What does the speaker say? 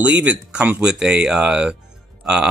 Believe it comes with a